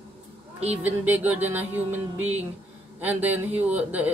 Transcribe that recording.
Even bigger than a human being. And then